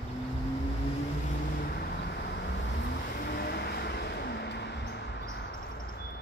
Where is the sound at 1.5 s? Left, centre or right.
Left.